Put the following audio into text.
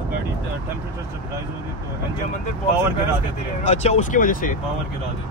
गाड़ी टेम्परेचर जब राइज होती तो इंजन पावर गिरा देती है। अच्छा, उसकी वजह से पावर गिरा देती।